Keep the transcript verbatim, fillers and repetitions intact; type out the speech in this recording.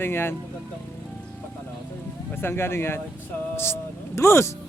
Galing yan? Magandang patalasa. Saan galing yan? Sa ano? Dumus!